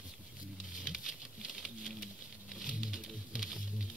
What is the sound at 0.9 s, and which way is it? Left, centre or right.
Patter, centre.